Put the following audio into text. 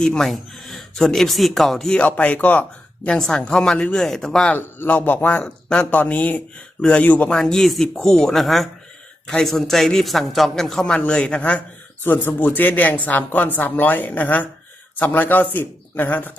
ใหม่ ส่วน FC เก่าที่เอาไปก็ยังสั่งเข้ามาเรื่อยๆ แต่ว่าเราบอกว่าณตอนนี้เหลืออยู่ประมาณ 20 คู่นะคะ ใครสนใจรีบสั่งจองกันเข้ามาเลยนะคะ ส่วนสบู่เจ๊แดง 3 ก้อน 300 นะคะ 390 นะคะ